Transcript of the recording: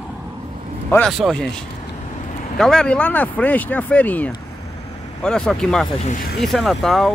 Olha só, gente. Galera, e lá na frente tem a feirinha. Olha só que massa, gente. Isso é Natal.